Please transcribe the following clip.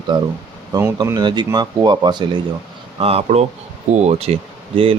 ઉતારો. તો હું તમને નજીકમાં કૂવા પાસે લઈ જાઉં. આ આપણો કૂવો છે જે.